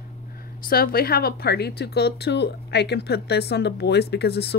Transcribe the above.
So if we have a party to go to, I can put this on the boys because it's